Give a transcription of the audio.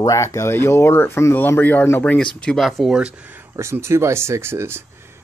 Rack of it. You'll order it from the lumber yard and they'll bring you some 2x4s or some 2x6s.